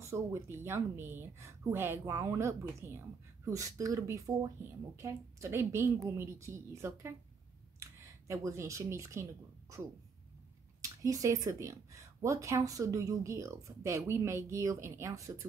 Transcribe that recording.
With the young men who had grown up with him, who stood before him, okay? So they been grooming the kids, okay? That was in Shanice Kingdom crew. He said to them, "What counsel do you give that we may give an answer to